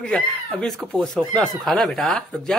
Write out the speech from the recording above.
जा, अभी इसको सोखना सुखाना बेटा, रुक जा।